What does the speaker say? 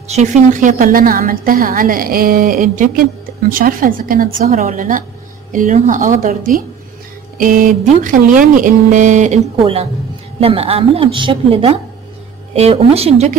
شايفين الخياطة اللي أنا عملتها على الجاكيت؟ مش عارفة إذا كانت ظاهرة ولا لا، اللي لونها أخضر دي، دي مخليالي الكولا. لما اعملها بالشكل ده قماش الجاكيت.